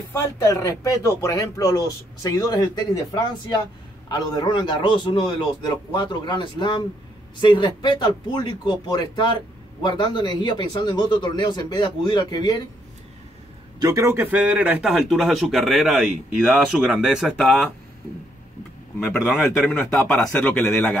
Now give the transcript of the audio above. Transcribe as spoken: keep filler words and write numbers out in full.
Falta el respeto, por ejemplo, a los seguidores del tenis de Francia, a los de Roland Garros, uno de los, de los cuatro Grand Slam. Se irrespeta al público por estar guardando energía pensando en otros torneos en vez de acudir al que viene. Yo creo que Federer a estas alturas de su carrera y, y dada su grandeza está, me perdonan el término, está para hacer lo que le dé la gana.